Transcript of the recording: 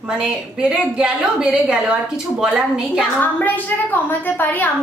মানে বেড়ে গেল, বেড়ে গেল, আর কিছু বলার নেই। কেন আমরা সেটাকে কমাতে পারি।